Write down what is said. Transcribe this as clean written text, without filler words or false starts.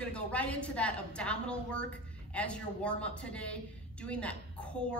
Gonna go right into that abdominal work as your warm-up today, doing that core.